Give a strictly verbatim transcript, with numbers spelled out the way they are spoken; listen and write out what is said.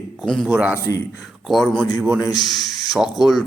কুম্ভ রাশি, কর্মজীবনের সকল।